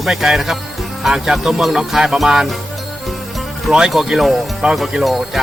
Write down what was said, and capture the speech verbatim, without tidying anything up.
ไม่ไกลนะครับ ห่างจากตัวเมืองหนองคายประมาณ ร้อยกว่ากิโลร้อยกว่ากิโลจาก